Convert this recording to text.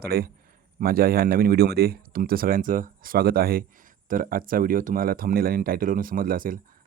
तळे माझ्या ह्या नवीन व्हिडिओमध्ये तुमचं सगळ्यांचं स्वागत आहे. तर आजचा व्हिडिओ तुम्हाला थंबनेल आणि टायटलवरून समजला असेल.